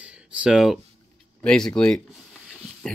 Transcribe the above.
So basically,